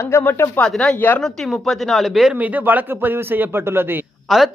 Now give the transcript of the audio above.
அங்க மட்டும் பார்த்தீங்கன்னா 234 பேர் மீது வழக்கு பதிவு செய்யப்பட்டுள்ளது. அதை